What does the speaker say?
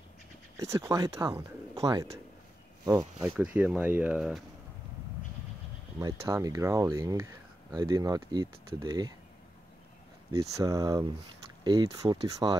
It's a quiet town, quiet. Oh, I could hear my tummy growling. I did not eat today. It's 8:45.